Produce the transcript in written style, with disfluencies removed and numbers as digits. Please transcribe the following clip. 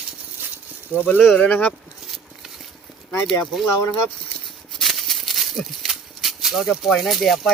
ตัวเบลเลอร์เลยนะครับ นายแบบของเรานะครับ เราจะปล่อยนายแบบไป